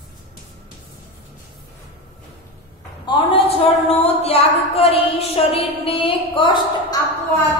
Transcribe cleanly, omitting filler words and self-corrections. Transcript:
અન્ન જળનો ત્યાગ કરી શરીરને કષ્ટ આપવા.